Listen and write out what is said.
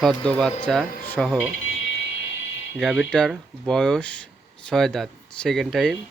সদ্য বাচ্চা সহ। গাভীটার বয়স 6 দাঁত, সেকেন্ড টাইম।